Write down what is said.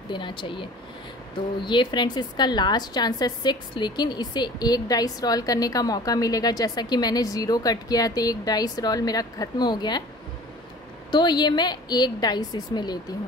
देना चाहिए। तो ये फ्रेंड्स इसका लास्ट चांस है 6, लेकिन इसे एक डाइस रोल करने का मौका मिलेगा। जैसा कि मैंने 0 कट किया है तो एक डाइस रोल मेरा ख़त्म हो गया है, तो ये मैं एक डाइस इसमें लेती हूँ।